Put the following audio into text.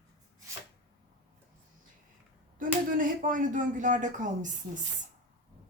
Döne döne hep aynı döngülerde kalmışsınız.